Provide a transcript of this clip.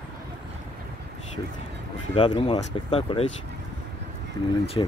Și uite, o fi dat drumul la spectacol aici. Nu încerc.